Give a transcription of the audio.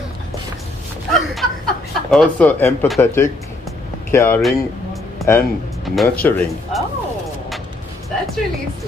Also empathetic, caring and nurturing. Oh, that's really sweet.